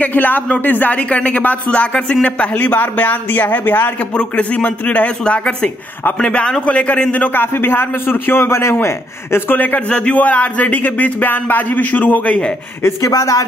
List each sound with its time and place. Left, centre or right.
0.0 s speech: left
4.0 s speech: left
7.3 s a man's voice: left
9.6 s speech: left
9.8 s speech: left
12.8 s speech: left